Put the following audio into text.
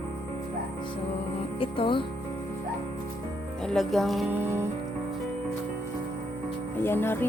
So, ito, talagang ayan na rin.